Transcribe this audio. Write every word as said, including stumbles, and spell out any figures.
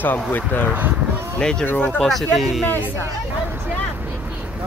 Some with the natural positive.